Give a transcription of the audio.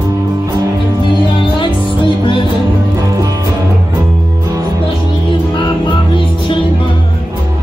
And me, I like sleeping, especially in my mommy's chamber.